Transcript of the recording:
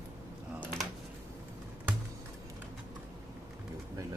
เอาละครับ ยกได้เลย